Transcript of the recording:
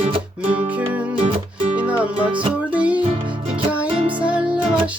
Mümkün, inanmak zor değil. Hikayem senle.